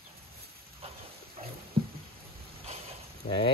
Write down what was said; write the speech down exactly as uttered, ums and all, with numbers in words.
Đấy.